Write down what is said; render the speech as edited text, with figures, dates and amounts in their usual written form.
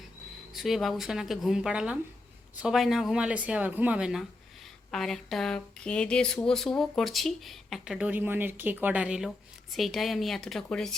শুয়ে বাবুসোনাকে ঘুম পাড়ালাম। সবাই না ঘুমালে সে আবার ঘুমাবে না। আর একটা খেয়ে দিয়ে শুভ শুভ করছি, একটা ডোরেমনের কেক অর্ডার এলো, সেইটাই আমি এতটা করেছি।